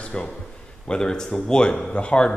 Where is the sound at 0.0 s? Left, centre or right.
Left.